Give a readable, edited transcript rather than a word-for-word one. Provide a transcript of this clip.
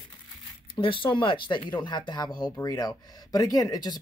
There's so much that you don't have to have a whole burrito. But again, it just